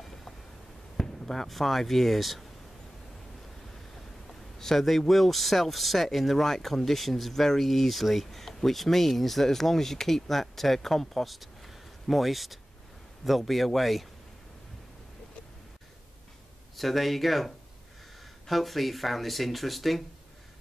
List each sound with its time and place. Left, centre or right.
0.9 s speech: centre
4.3 s a man's voice: centre
16.7 s a man's voice: centre